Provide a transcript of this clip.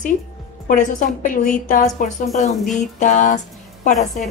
¿Sí? Por eso son peluditas, por eso son redonditas, para hacer.